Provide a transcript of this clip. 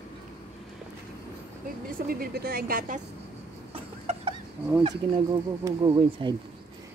Bilis bibili tayo ng gatas. Oh, sige na, go, go, go, go, go inside.